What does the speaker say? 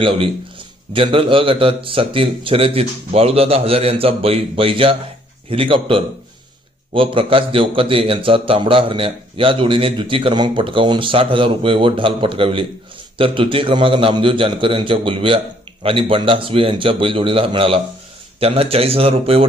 लावली. जनरल अ गटातील शर्यतीत बाळूदादा हजारे यांचा बैजा हेलिकॉप्टर व प्रकाश देवकाते यांचा तांबडा हरण्या या जोडीने द्वितीय क्रमांक पटकावून 60,000 रुपये व ढाल पटकावली. तर तृतीय क्रमांक नामदेव जानकर यांच्या गुलब्या आणि बंडा हसबे यांच्या बैलजोडीला मिळाला. त्यांना 40,000 रुपये व.